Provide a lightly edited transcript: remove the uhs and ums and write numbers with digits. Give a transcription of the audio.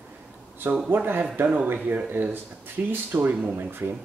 So what I have done over here is a 3-story moment frame.